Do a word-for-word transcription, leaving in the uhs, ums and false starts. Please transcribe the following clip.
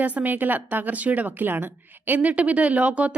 മേഖല തകർച്ചയുടെ വക്കിലാണ്. എന്നിട്ടും ഇത് ലോകോത്തര.